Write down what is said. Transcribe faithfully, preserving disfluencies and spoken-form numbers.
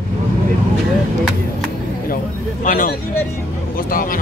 Pero, mano, un costado, mano.